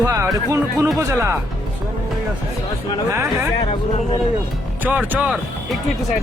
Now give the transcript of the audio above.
হ্যাঁ, এটা কোন কোন উপজেলা? হ্যাঁ হ্যাঁ, চর চর। একটু একটু সাইড।